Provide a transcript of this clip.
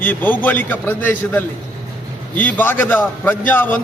ಈ ಭೌಗೋಳಿಕ ಪ್ರದೇಶದಲ್ಲಿ ಈ ಭಾಗದ ಪ್ರಜ್ಞಾವಂತ.